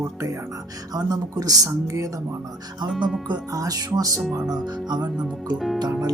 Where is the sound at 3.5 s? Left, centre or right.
Right.